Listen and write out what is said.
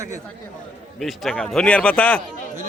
20 টাকা। ধনিয়ার পাতা?